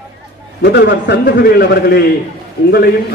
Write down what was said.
முதல்வர் சண்முகவேல் அவர்களே, உங்களையும்.